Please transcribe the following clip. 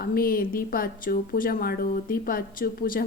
ಅಮ್ಮಿ ದೀಪ ಹಚ್ಚು ಪೂಜೆ ಮಾಡು, ದೀಪ ಹಚ್ಚು ಪೂಜೆ.